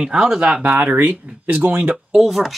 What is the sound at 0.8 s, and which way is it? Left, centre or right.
Speech, right.